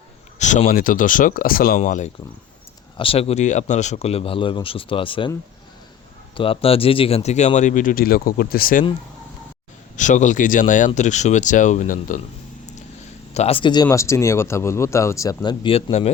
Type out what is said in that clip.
সম্মানিত দর্শক, আসসালামু আলাইকুম। আশা করি আপনারা সকলে ভালো এবং সুস্থ আছেন। তো আপনারা যে যেখান থেকে আমার এই ভিডিওটি লক্ষ্য করতেছেন সকলকে জানাই আন্তরিক শুভেচ্ছা ও অভিনন্দন। তো আজকে যে মাছটি নিয়ে কথা বলবো তা হচ্ছে আপনার ভিয়েতনামের।